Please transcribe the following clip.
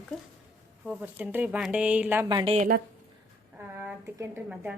ಹೋಗಿ ಬರ್ತೀನಿ ರೀ. ಬಾಂಡೆ ಇಲ್ಲ, ಬಾಂಡೆ ಎಲ್ಲ ತಿಕ್ಕೇನ್ರಿ ಮಧ್ಯಾಹ್ನ.